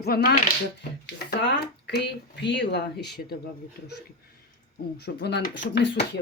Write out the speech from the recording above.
Вона закипіла. І ще добавлю трошки. О, щоб не сухе.